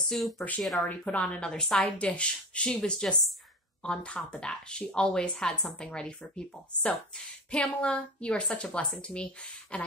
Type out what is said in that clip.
Soup, or she had already put on another side dish. She was just on top of that. She always had something ready for people. So Pamela, you are such a blessing to me, and I